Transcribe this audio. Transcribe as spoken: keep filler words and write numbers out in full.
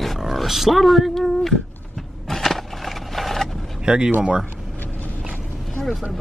We are slobbering. Here, I give you one more.